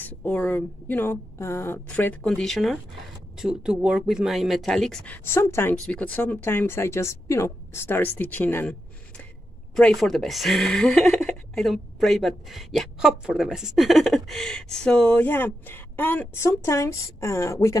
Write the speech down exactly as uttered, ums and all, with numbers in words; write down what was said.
Or, you know, uh, thread conditioner to, to work with my metallics sometimes, because sometimes I just, you know, start stitching and pray for the best. I don't pray, but yeah, hope for the best. So yeah, and sometimes uh, we can.